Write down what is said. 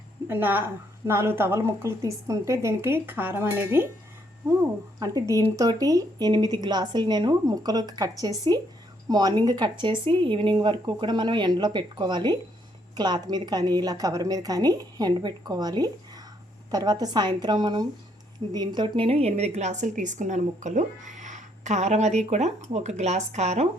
4 తవల ముక్కలు తీసుకుంటే దీనికి కారం అనేది అంటే దీంతో 8 గ్లాసులు నేను ముక్కలు కట్ చేసి మార్నింగ్ కట్ చేసి ఈవినింగ్ వరకు కూడా మనం ఎండలో పెట్టుకోవాలి. క్లాత్ మీద కానీ ఇలా కవర్ మీద కానీ ఎండబెట్టుకోవాలి. తర్వాత సాయంత్రం మనం దీంతో నేను 8 గ్లాసులు తీసుకున్నాను ముక్కలు. కారం అది కూడా ఒక గ్లాస్ కారం.